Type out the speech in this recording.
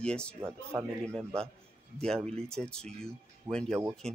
Yes, you are the family member. They are related to you when they are working.